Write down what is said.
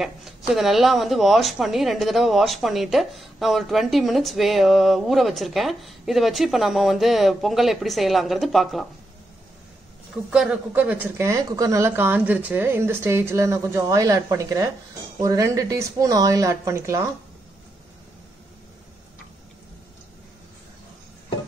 So இதை நல்லா வந்து வாஷ் பண்ணி 2 தடவை வாஷ் பண்ணிவிட்டு நான் ஒரு 20 மினிட்ஸ் ஊற வச்சுருக்கேன். இதை வச்சு இப்போ நம்ம வந்து பொங்கல் எப்படி செய்யலாங்கிறது பார்க்கலாம். குக்கர் வச்சுருக்கேன். குக்கர் நல்லா காஞ்சிருச்சு. இந்த ஸ்டேஜில் நான் கொஞ்சம் ஆயில் ஆட் பண்ணிக்கிறேன். ஒரு 2 teaspoon oil add பண்ணிக்கலாம்.